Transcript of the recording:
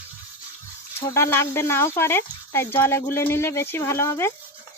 Soda লাগতে নাও পারে, তাই জলে গুলে নিলে বেশি ভালো হবে।